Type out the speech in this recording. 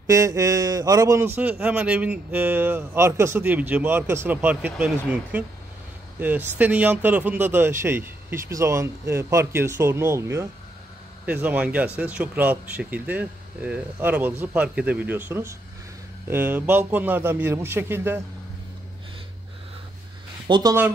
Ve arabanızı hemen evin arkası diyebileceğim arkasına park etmeniz mümkün. Sitenin yan tarafında da hiçbir zaman park yeri sorunu olmuyor. Ne zaman gelseniz çok rahat bir şekilde arabanızı park edebiliyorsunuz. Balkonlardan biri bu şekilde. Odalar.